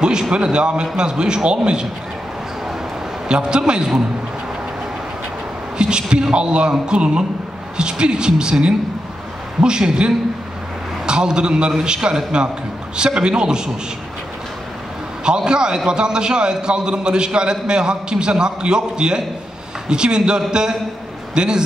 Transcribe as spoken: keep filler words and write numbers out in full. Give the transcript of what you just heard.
Bu iş böyle devam etmez, bu iş olmayacak. Yaptırmayız bunu. Hiçbir Allah'ın kulunun, hiçbir kimsenin bu şehrin kaldırımlarını işgal etme hakkı yok. Sebebi ne olursa olsun. Halka ait, vatandaşa ait kaldırımları işgal etmeye hak kimsenin hakkı yok diye iki bin dörtte Deniz